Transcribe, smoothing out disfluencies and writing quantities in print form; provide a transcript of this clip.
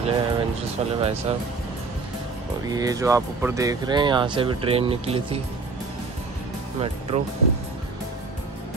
Avengers वाले भाई साहब। और ये जो आप ऊपर देख रहे हैं, यहाँ से भी ट्रेन निकली थी, मेट्रो।